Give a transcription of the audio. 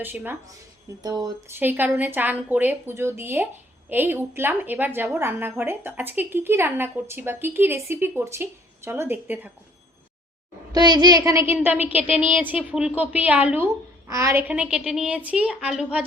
সীমা। তো সেই কারণে চান করে পুজো দিয়ে এই উঠলাম, এবার যাব রান্নাঘরে। তো আজকে কি কি রান্না করছি বা কি কি রেসিপি করছি চলো দেখতে থাকো। তো এই যে এখানে কিন্তু আমি কেটে নিয়েছি ফুলকপি, আলু, আর এখানে কেটে নিয়েছি আলু ভাজা।